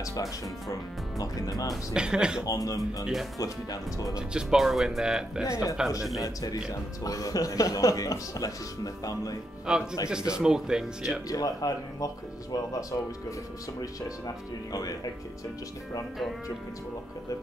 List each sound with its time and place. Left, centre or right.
0.0 s a man's voice: left
2.0 s speech: centre
2.4 s a man's voice: left
4.3 s speech: centre
5.5 s a man's voice: left
5.8 s speech: centre
6.2 s a man's voice: left
9.7 s speech: centre
11.2 s a man's voice: left